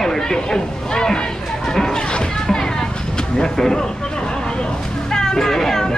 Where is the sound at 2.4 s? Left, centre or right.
Centre.